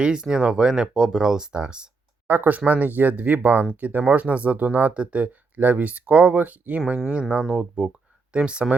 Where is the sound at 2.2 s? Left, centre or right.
Right.